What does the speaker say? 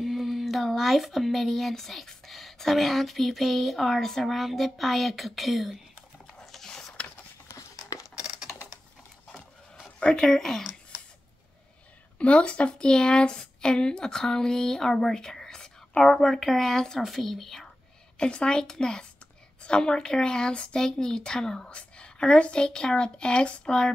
In the life of many insects. Some ant pupae are surrounded by a cocoon. Worker ants. Most of the ants in a colony are workers. All worker ants are female. Inside the nest, some worker ants dig new tunnels. Others take care of eggs, larvae,